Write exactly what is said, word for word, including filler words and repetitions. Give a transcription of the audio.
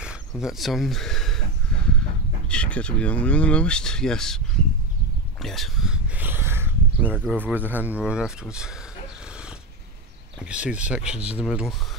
And that's on, which cut are we on? Are we on the lowest? Yes. Yes. And then I go over with the hand mower afterwards. You can see the sections in the middle.